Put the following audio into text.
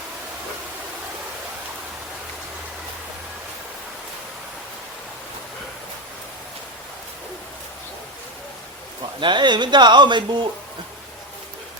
Na, minda, oh, may.